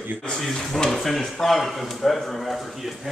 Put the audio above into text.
You see more of the finished product of the bedroom after he had